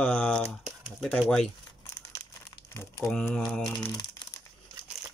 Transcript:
Một cái tay quay, một con.